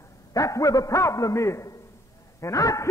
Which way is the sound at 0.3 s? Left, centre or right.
Left.